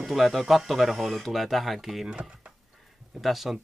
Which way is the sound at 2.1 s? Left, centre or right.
Centre.